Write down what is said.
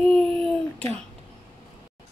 Down.